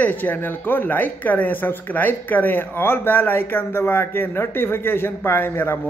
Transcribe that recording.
Channel को like करें, subscribe करें और बेल आइकन दबा के नोटिफिकेशन पाएं। मेरा।